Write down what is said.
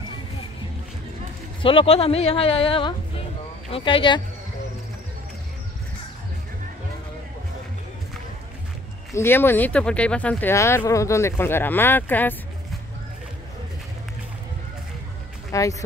Solo cosas mías, allá, allá va. Ok, ya. Bien bonito porque hay bastante árboles donde colgar hamacas. Hay